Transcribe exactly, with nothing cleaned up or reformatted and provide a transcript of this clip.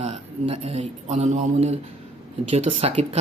অনন্য মামুনের যেহেতু সাকিব খান।